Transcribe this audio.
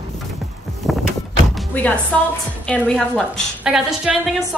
We got salt and we have lunch. I got this giant thing of salt.